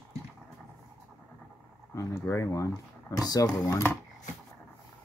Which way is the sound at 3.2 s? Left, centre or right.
Left.